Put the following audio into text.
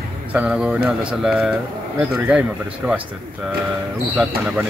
Saime nagu nii-öelda selle veduri käima päris kõvasti, et uus lätlane pani.